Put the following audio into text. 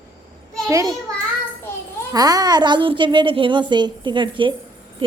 पेढे. हा, राजूरचे पेढे फेमस आहे तिकडचे. ते.